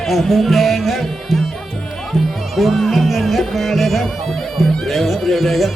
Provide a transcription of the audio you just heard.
มุมแดงครับ มุมน้ำเงินครับมาเลยครับ เร็วครับเร็วเลยครับ